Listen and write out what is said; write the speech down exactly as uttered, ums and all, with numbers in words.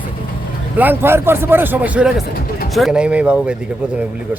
Blank fire করছে, পরে সবাই সরে গেছে। নাই বাবু ভাই দিকে প্রথমে গুলি করছে।